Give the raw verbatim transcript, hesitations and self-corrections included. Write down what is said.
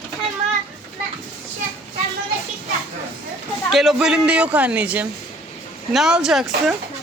Sen bana, ben, şey, sen bana kek yapacaksın. Gel, o bölümde yok anneciğim. Ne alacaksın?